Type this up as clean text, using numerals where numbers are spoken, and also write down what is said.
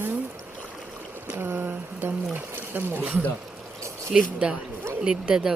Damo. Damo. Lidda. Lidda. Lidda daw.